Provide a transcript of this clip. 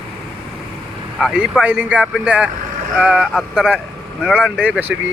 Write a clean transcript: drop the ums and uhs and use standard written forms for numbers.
ഈ പൈലിംഗ് ക്യാപ്പിന്റെ അത്ര നീളമുണ്ട്, പക്ഷെ.